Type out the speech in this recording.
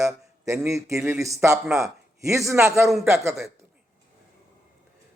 त्यांनी केलेली स्थापना हीच नाकारून टाकत आहेत तुम्ही.